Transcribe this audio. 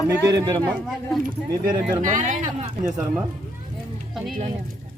మీ పేరేం పేరమ్మా? మీ పేరేం పేరమ్మా? ఏం చేస్తారమ్మా?